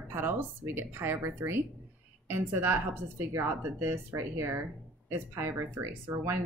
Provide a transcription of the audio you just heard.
Petals, we get pi over 3. And so that helps us figure out that this right here is pi over 3. So we're wanting